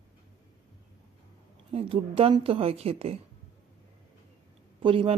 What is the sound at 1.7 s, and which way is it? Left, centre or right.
Speech, right.